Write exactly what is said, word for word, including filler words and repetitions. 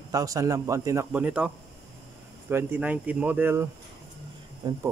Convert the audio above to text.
thousand lang po ang tinakbo nito. twenty nineteen model. Yan po.